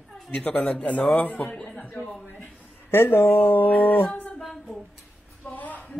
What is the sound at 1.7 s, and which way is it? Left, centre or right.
Speech, left.